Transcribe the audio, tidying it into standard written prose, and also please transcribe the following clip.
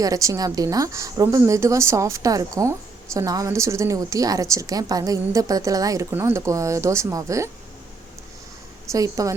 அரைச்சிங்க அப்படின்னா ரொம்ப மெதுவாக சாஃப்டாக இருக்கும். ஸோ நான் வந்து சுடுதண்ணி ஊற்றி அரைச்சிருக்கேன். பாருங்கள், இந்த பதத்தில் தான் இருக்கணும் அந்த தோசை மாவு. ஸோ இப்போ வந்து.